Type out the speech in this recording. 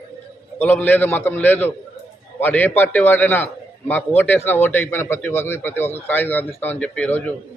కులం లేదు, మతం లేదు, వాడు ఏ పార్టీ వాడైనా మాకు ఓటేసినా ఓటేయకపోయినా ప్రతి ఒక్కరికి సాయం అందిస్తామని చెప్పి ఈరోజు.